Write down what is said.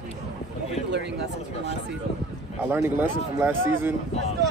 What were the learning lessons from last season? Our learning lesson from last season,